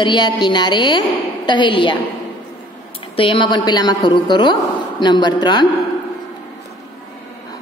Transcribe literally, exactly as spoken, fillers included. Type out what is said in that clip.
દરિયા કિનારે ટહેલ્યા. તો એમાં પણ પેલામાં ખરું કરો. નંબર ત્રણ.